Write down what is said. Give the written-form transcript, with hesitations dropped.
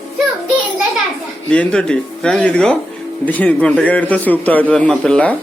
దేంతో ఫ్రెండ్స్ ఇదిగో గుంటగరితో సూప్ తాగుతుంది మా పిల్ల.